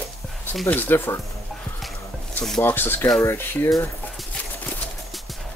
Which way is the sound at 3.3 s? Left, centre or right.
Left.